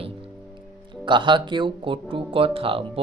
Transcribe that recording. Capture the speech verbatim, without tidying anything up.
কাহাকেও কটু কথা।